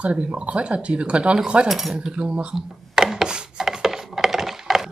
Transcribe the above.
Wir haben auch Kräutertee. Wir könnten auch eine Kräuterteeentwicklung machen.